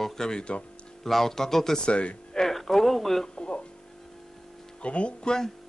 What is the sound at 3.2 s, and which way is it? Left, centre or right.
Music, left.